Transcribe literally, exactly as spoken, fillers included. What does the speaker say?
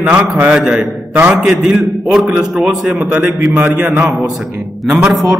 ना खाया जाए ताकि दिल और कोलेस्ट्रॉल से मुतल्लिक बीमारियां ना हो सकें। Number four.